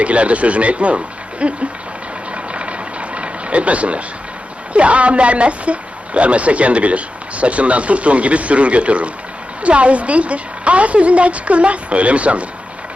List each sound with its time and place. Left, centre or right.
0.0 s speech: right
2.3 s vehicle: right
4.7 s speech: right